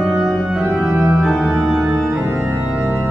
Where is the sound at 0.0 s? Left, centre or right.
Centre.